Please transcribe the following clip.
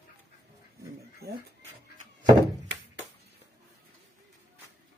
Immédiate.